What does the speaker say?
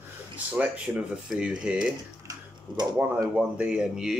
Selection of a few here. We've got 101 DMU,